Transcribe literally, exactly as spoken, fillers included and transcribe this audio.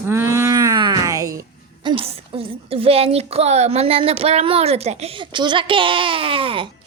Ай. Ви ніколи мене не переможете, чужаки!